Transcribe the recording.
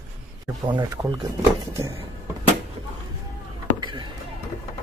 Bonnet खोल के देखते हैं।